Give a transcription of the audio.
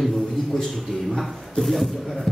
Noi di questo tema dobbiamo tornare a